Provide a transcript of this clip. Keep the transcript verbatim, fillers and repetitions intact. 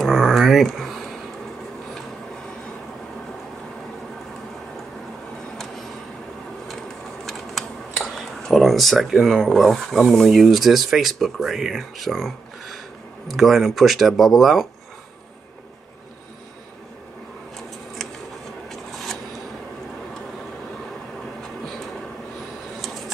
All right. Hold on a second. Oh, well, I'm gonna use this Facebook right here. So go ahead and push that bubble out.